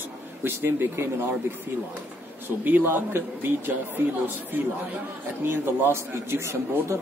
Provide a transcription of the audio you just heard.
Which then became in Arabic Philae. So Bilak, Bija, Philos, Philae. That means the last Egyptian border.